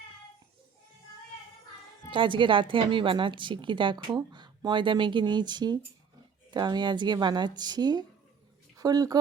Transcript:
তো আজকে রাতে আমি বানাচ্ছি কি দেখো, ময়দা মেখে নিয়েছি। তো আমি আজকে বানাচ্ছি ফুলকপি।